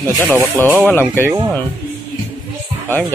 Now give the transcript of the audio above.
Này chắc đồ bật lửa quá, làm kiểu quá. Phải không?